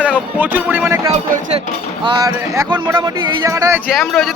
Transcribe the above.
দেখো প্রচুর পরিমাণে ক্রাউড রয়েছে। আর এখন মোটামুটি এই জায়গাটায় জ্যাম রয়েছে।